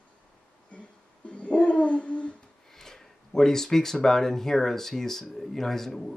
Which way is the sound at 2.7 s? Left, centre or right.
Centre.